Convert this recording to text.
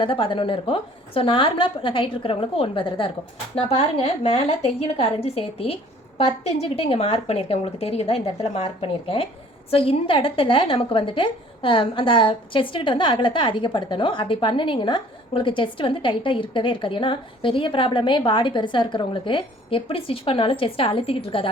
தான் 11 இருக்கும். ஸோ நார்மலாக ஹைட் இருக்கிறவங்களுக்கு 9.5 தான் இருக்கும். நான் பாருங்கள், மேலே தையலுக்கு அரைஞ்சு சேர்த்தி 10 இன்ச்சுக்கிட்ட இங்கே மார்க் பண்ணியிருக்கேன். உங்களுக்கு தெரியும் தான், இந்த இடத்துல மார்க் பண்ணியிருக்கேன். ஸோ இந்த இடத்துல நமக்கு வந்துட்டு அந்த செஸ்ட்டுக்கிட்ட வந்து அகலத்தை அதிகப்படுத்தணும். அப்படி பண்ணினீங்கன்னா உங்களுக்கு செஸ்ட் வந்து டைட்டாக இருக்கவே இருக்காது. ஏன்னா பெரிய ப்ராப்ளமே பாடி பெருசாக இருக்கிறவங்களுக்கு எப்படி ஸ்டிச் பண்ணாலும் செஸ்ட்டை அழுத்திக்கிட்டு இருக்காது.